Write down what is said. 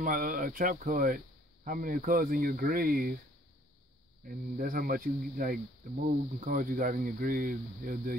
A trap card, how many cards in your grave, and that's how much you like. The more cards you got in your grave, it'll deal.